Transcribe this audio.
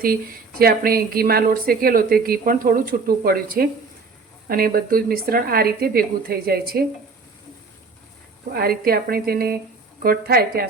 જે આપણે ઘીમાં લોટ શેકેલો તે ઘી પણ થોડું છૂટું પડ્યું છે અને બધું જ મિશ્રણ આ રીતે ભેગું થઈ જાય છે. તો આ રીતે આપણે તેને ઘટ થાય ત્યાં.